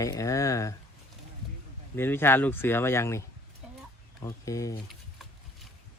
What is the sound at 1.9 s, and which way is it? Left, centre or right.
Speech, centre.